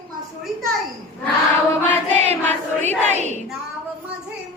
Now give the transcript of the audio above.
मासोळीताई. नाव माझे मासोळीताई. नाव माझे.